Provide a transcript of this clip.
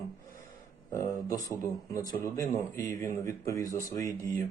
До суду на цю людину, і він відповість за свої дії.